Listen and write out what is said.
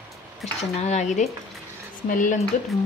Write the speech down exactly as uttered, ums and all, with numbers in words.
ಎಷ್ಟು ಚೆನ್ನಾಗಾಗಿದೆ, ಸ್ಮೆಲ್ಲಂತೂ ತುಂಬ.